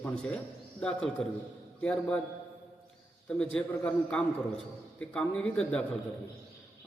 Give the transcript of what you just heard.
પણ છે દાખલ કરવી. ત્યારબાદ તમે જે પ્રકારનું કામ કરો છો તે કામની વિગત દાખલ કરવી.